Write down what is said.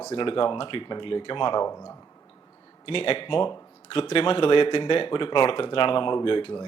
Oxygen എടുക്കാവുന്ന ട്രീറ്റ്മെന്റിലേക്കോ മാറാവുന്നതാണ്. ഇനി ECMO കൃത്രിമ ഹൃദയത്തിന്റെ ഒരു പ്രവർത്തനത്തിലാണ് നമ്മൾ ഉപയോഗിക്കുന്നത്.